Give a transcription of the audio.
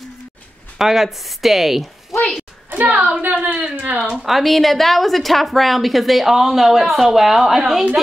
I got stay. Wait. No, no, no, no, no. I mean, that was a tough round because they all know it so well. I think